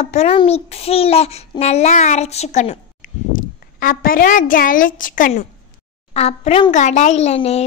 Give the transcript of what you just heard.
அப்புறம் மிக்சியில் நல்லா அரைச்சிக்கணும். அப்புறம் ஜலிச்சுக்கணும். அப்புறம் கடாயில்.